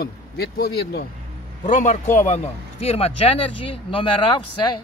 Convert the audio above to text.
Відповідно, промарковано фірма Genergy, номера, все.